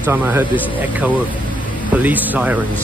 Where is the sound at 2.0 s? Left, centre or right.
Centre.